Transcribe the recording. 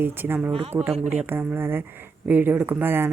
ചേച്ചി നമ്മളോട് കൂട്ടം കൂടി. അപ്പോൾ നമ്മളത് വീഡിയോ എടുക്കുമ്പോൾ അതാണ്.